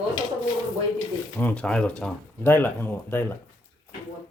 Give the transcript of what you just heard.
ಹೊಸ ಹೊಸ ಬೈತಿದ್ದೆ. ಹ್ಞೂ, ಚೆನ್ನಾಗಿದೆ, ಚೆನ್ನಾಗಿ. ಇದಾಯಿಲ್ಲ ನಿಮಗೂ, ಇದಾಯಿಲ್ಲ.